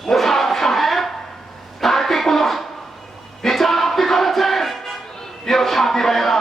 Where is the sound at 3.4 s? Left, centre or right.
Centre.